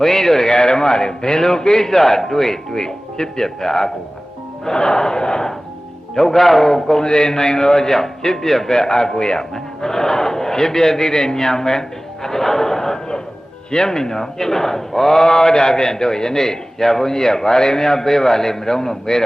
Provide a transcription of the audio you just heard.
ဘုန်းကြီးတို့ဒကာဒကာမတွေဘယ်လိုကိစ္စတွေ့တွေ့ဖြစ်ပျက်ပဲအားကိုးပါ။ဒုက္ခကိုကုန်စေနိုင်သောကြောင့်ဖြစ်ပျက်ပဲအားကိုးရမယ်။ဖြစ်ပျက်သိတဲ့ဉာဏ်ပဲရှင်းပြီနော်။ဩဒါဖြင့်တို့ယနေ့ဆရာဘုန်းကြီးကဘာတွေများပေးပါလိမ့်မတုံးလို့မေး။